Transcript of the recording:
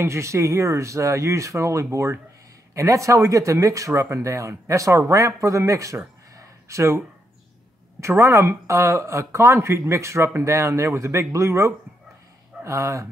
Things you see here is used Fernoley board, and that's how we get the mixer up and down. That's our ramp for the mixer. So to run a concrete mixer up and down there with a big blue rope,